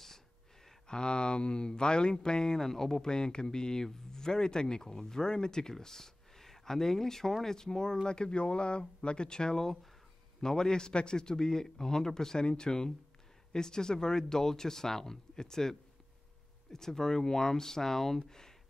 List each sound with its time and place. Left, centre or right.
0.8 s speech: left
16.7 s speech: centre